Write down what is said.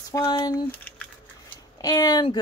One. And